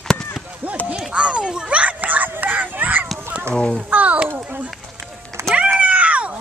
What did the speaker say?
Oh, run, run, run, run! Oh. Oh. You're out!